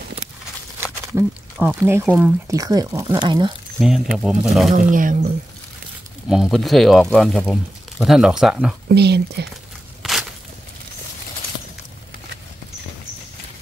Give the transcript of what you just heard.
มันออกในฮ่มที่เคยออกเนาะอ้ายเนาะ แม่นครับผม เพิ่นออก ลองย่างเบิ่ง หม่องเพิ่นเคยออกก่อนครับผม บ่ทันออกสะเนาะ แม่นจ้ะ